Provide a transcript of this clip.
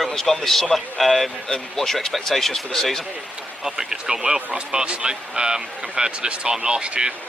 Recruitment's gone this summer, and what's your expectations for the season? I think it's gone well for us personally, compared to this time last year.